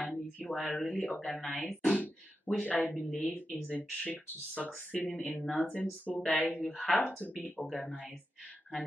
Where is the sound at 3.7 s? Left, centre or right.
Left.